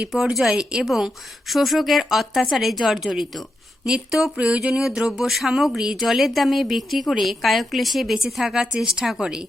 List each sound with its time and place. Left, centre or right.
0.0 s speech: centre
4.4 s a sound: centre
4.9 s speech: centre